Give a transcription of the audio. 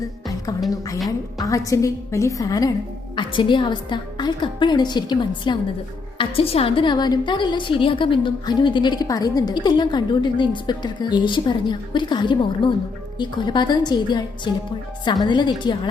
അയാൾ കാണുന്നു. അയാൾ ആ അച്ഛന്റെ വലിയ ഫാനാണ്. അച്ഛന്റെ അവസ്ഥ അയാൾക്ക് അപ്പോഴാണ് ശരിക്കും മനസ്സിലാവുന്നത്. അച്ഛൻ ശാന്തനാവാനും താനെല്ലാം ശരിയാക്കാമെന്നും അനു ഇതിനിടയ്ക്ക് പറയുന്നുണ്ട്. ഇതെല്ലാം കണ്ടുകൊണ്ടിരുന്ന ഇൻസ്പെക്ടർക്ക് യേശു പറഞ്ഞ ഒരു കാര്യം ഓർമ്മ വന്നു. ഈ കൊലപാതകം ചെയ്തയാൾ ചിലപ്പോൾ സമനില തെറ്റിയ.